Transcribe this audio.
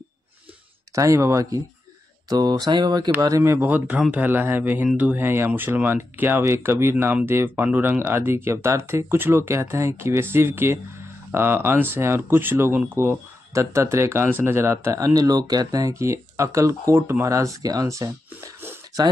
साईं बाबा की। तो साईं बाबा के बारे में बहुत भ्रम फैला है, वे हिंदू हैं या मुसलमान, क्या वे कबीर, नामदेव, पांडुरंग आदि के अवतार थे। कुछ लोग कहते हैं कि वे शिव के अंश हैं और कुछ लोग उनको दत्तात्रेय का अंश नजर आता है। अन्य लोग कहते हैं कि अकलकोट महाराज के अंश हैं। साईं।